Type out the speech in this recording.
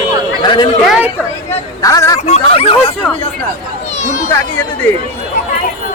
এই তো। দাঁড়া দাঁড়া, তুই দাঁড়া, যাস না। বন্ধুকে আগে যেতে দে।